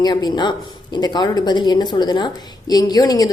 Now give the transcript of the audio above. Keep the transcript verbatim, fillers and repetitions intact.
அப்படின்னா இந்த கார்டோட பதில் என்ன சொல்லுதுன்னா, எங்கேயோ நீங்கள்.